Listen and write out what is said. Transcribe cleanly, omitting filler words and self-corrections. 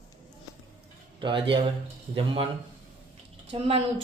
તો આજે હવે જમવાનું? જમવાનું.